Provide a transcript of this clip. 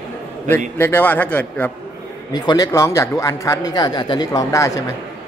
เรียกได้ว่าถ้าเกิดแบบ มีคนเรียกร้องอยากดู uncut นี่ก็อาจจะเรียกร้องได้ใช่ไหม?